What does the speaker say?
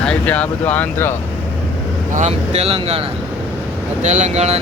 અહીંથી આ બધું આંધ્ર, આમ તેલંગાણા, આ તેલંગાણા.